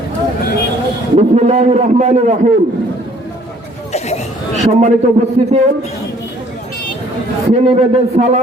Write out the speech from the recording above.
বিসমিল্লাহির রহমানির রহিম। সম্মানিত উপস্থিতি, শ্রেণীভেদে সালাম।